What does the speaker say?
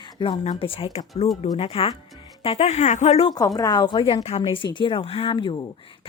ลองนำไปใช้กับลูกดูนะคะ แต่ถ้าหากว่าลูกของเราเขายังทำในสิ่งที่เราห้ามอยู่